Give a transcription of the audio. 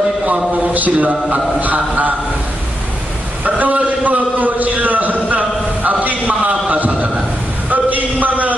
Mo ako sa lahat ng, patawarin mo ako sa lahat ng aking mga kasalanan, aking mga